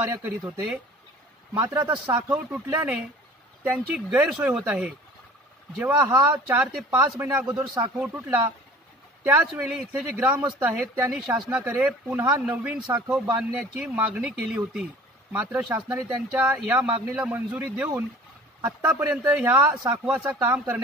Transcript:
करीत होते. मात्र आता साखव तुटल्याने त्यांची गैरसोय होत आहे. जेव्हा हा 4 ते 5 महिन्या अगोदर साखव तुटला, त्याचवेळी इथले जे ग्रामस्थ आहेत त्यांनी शासनाकडे पुन्हा नवीन साखव बांधण्याची मागणी केली होती. मात्र शासनाने त्यांच्या या मागणीला मंजुरी देऊन आत्तापर्यंत ह्या साखवाचा काम करण्यात.